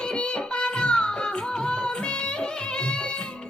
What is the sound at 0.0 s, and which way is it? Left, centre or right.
Music, left.